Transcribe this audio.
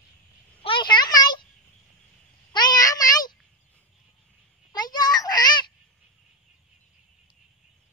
Mày hả mày? Mày hả mày? Mày giỡn hả?